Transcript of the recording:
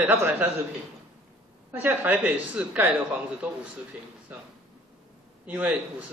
它本来30坪，那现在台北市盖的房子都50坪以上，因为50。